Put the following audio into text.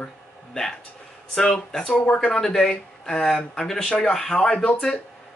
That. So that's what we're working on today. I'm going to show you how I built it.